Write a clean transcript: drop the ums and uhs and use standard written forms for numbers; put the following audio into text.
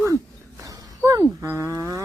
วง พวงหา